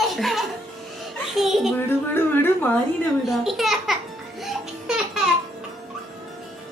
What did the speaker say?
വീട് വീട് വീട് മാരീനെ വീടാ.